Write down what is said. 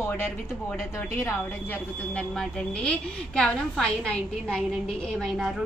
Border with border తోటి రావడం జరుగుతుంది అనమాట అండి. కేవలం 599 అండి. ఏమైనా.